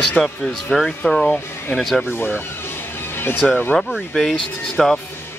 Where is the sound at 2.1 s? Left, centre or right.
Left.